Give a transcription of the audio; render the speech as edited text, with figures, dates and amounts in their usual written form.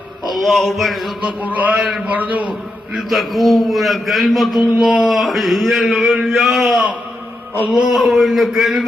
അള്ളാഹു പരിശുദ്ധ ഖുർആനിൽ പറഞ്ഞു, ലിതകൂന കലിമത്തുല്ലാഹി ഹിയൽ ഉൽയാ. അള്ളാഹുവിന്റെ കലിമ.